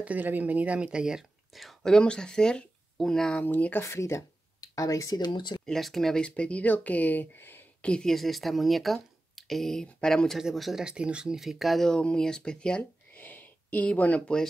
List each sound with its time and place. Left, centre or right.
0.0 s speech: right; by 1.2 s centre
1.5 s speech: centre
3.3 s speech: left
3.8 s speech: left
4.6 s speech: left
5.7 s speech: centre; by 7.6 s left
7.8 s speech: centre
8.1 s speech: centre
10.8 s speech: centre
11.3 s speech: centre
11.9 s speech: centre
13.1 s a sound: left